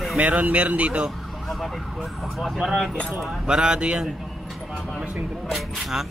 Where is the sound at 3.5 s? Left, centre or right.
Centre.